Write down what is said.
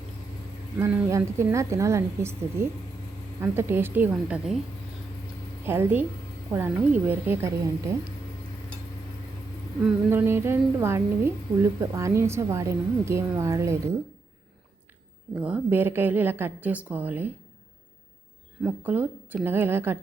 మనం ఎంత తిన్నా తినాలనిపిస్తుంది, అంత టేస్టీగా ఉంటుంది. హెల్దీ కూడాను ఈ బీరకాయ కర్రీ అంటే. ఇందులో ఏంటంటే వాడినవి ఉల్లిపాయ, ఆనియన్స్ వాడాను, ఇంకేం వాడలేదు. ఇదిగో బీరకాయలు ఇలా కట్ చేసుకోవాలి, ముక్కలు చిన్నగా ఇలా కట్.